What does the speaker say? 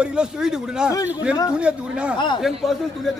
ஒரு kilo sweet குடுனா, எனக்கு துணி எடுத்து குடுனா, என் பசங்க துணி எடுத்து.